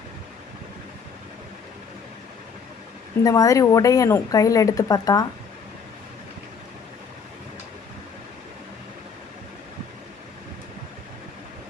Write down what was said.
இந்த மாதிரி உடையணும் கையில் எடுத்து பார்த்தா.